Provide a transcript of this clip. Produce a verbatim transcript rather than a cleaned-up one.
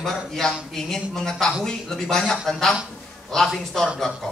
Yang ingin mengetahui lebih banyak tentang loving store titik com.